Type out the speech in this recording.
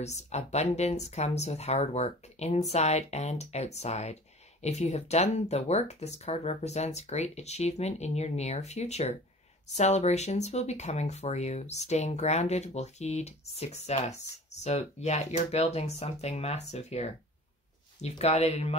Abundance comes with hard work, inside and outside. If you have done the work, this card represents great achievement in your near future. Celebrations will be coming for you. Staying grounded will heed success. So yeah, you're building something massive here. You've got it in mind.